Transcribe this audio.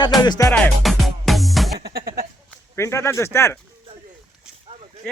દોસ્તાર આવ્યો, પિન્ટો દોસ્તાર.